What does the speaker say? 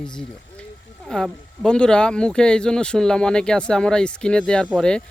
0। বন্ধুরা, মুখে এই জন্য শুনলাম, অনেকে আছে আমরা স্ক্রিনে দেওয়ার পরে।